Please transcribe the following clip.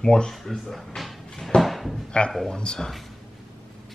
Moisture is the apple ones.